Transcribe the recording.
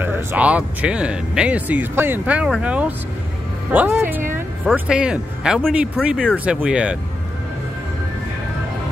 Zog Chin. Nancy's playing Powerhouse. What? First hand. First hand. How many pre-beers have we had?